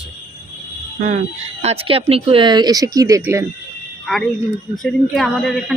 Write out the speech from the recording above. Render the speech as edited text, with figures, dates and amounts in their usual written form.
আজকে আপনি এসে কি দেখলেন? আর এই সেদিনকে আমাদের এখানে।